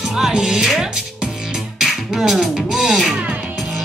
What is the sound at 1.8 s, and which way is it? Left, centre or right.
Beatboxing, centre.